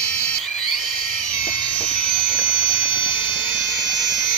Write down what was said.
(no speech)